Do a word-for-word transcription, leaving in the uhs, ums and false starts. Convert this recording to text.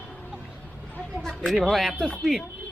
এই বাবা, এত স্পিড।